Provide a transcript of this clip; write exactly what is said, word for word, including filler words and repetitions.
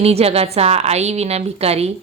जगाचा आई विना भिकारी.